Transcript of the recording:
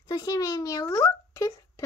So she made me a little toothpick.